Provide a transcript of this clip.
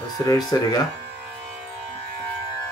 Suresh Sarika.